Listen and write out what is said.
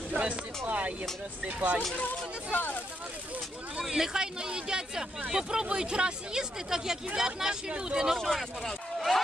Розсипаємо, розсипаємо. Нехай наїдяться, попробують раз їсти, так як їдять наші люди. Нормально.